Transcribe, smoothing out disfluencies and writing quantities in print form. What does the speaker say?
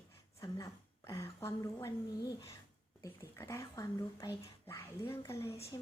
สำหรับความรู้วันนี้ เด็กๆก็ได้ความรู้ไปหลายเรื่องกันเลยใช่